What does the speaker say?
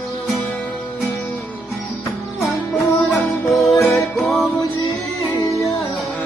Amor, amor é como o dia.